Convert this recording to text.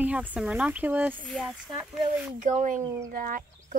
We have some ranunculus. Yeah, it's not really going that good.